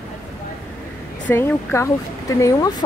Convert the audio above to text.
Sem o carro ter nenhuma